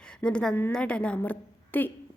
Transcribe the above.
എന്നിട്ട് നന്നായിട്ട് തന്നെ അമർത്തി.